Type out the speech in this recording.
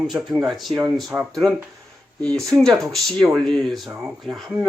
홈쇼핑 같이 이런 사업들은 이 승자 독식의 원리에서 그냥 한